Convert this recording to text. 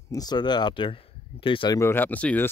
Let's throw that out there in case anybody would happen to see this.